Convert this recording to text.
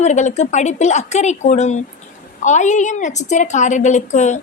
படிப்பில் அக்கறை கூடும். ஆயில்யம் நட்சத்திரக்காரர்களுக்கு.